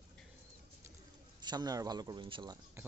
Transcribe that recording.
সামনে আরও ভালো করবো ইনশাল্লাহ। এখন।